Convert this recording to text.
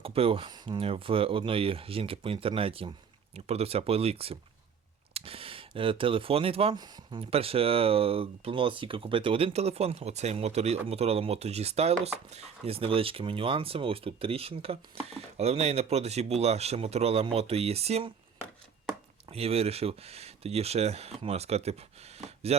Купив в одної жінки по інтернеті, продавця по OLX, телефони два. Перше, планувалося тільки купити один телефон, оцей Motorola Moto G Stylus, він з невеличкими нюансами, ось тут тріщинка. Але в неї на продажі була ще Motorola Moto E7. Я вирішив тоді ще, можна сказати, взяти.